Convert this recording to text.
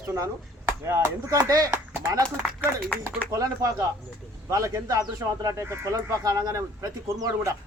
ఎందుకంటే మనకు ఇక్కడ ఇది ఇప్పుడు కొలనుపాక వాళ్ళకి ఎంత అదృష్టవంతులు అంటే ఇక్కడ కొలనుపాక అనగానే ప్రతి కుర్మోడు కూడా.